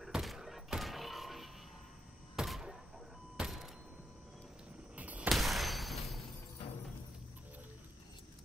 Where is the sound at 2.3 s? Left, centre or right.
Centre.